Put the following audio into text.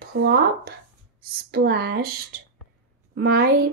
Plop splashed my